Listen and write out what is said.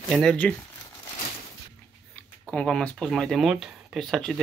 Energy. Cum v-am spus mai de mult, pe saci de